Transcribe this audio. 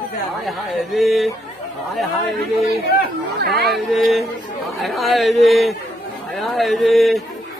হায় হায় রে, হায় হায় রে, হায় রে, হায় হায় রে, হায় হায় রে।